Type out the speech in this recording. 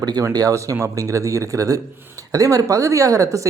பிடிக்க வேண்டிய அவசியம் அப்படிங்கிறது இருக்கிறது. அதே மாதிரி பகுதியாக ரத்து.